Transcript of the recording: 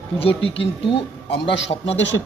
পুজোটি কিন্তু আমরা স্বপ্নাদেশের।